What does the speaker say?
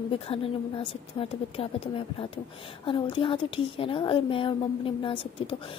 भी खाना नहीं बना सकती, तुम्हारी तबीयत खराब है तो मैं बनाती हूँ। और बोलती है हाँ तो ठीक है ना, अगर मैं और मम्मी नहीं बना सकती तो।